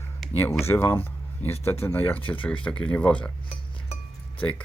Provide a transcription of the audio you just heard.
Nie używam. Niestety na jachcie czegoś takiego nie wożę. Cyk.